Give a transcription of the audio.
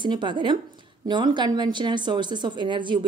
പകരം non conventional sources of energy.